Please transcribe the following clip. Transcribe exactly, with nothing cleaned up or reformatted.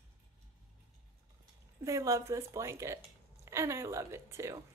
They love this blanket, and I love it too.